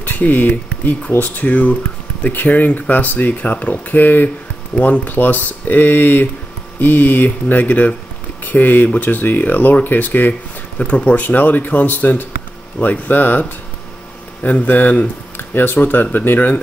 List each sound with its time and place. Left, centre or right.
0.0 s speech: left
10.8 s speech: left